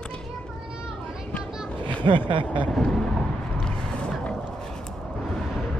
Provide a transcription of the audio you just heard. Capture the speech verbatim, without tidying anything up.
Been here for an hour and ain't got nothing.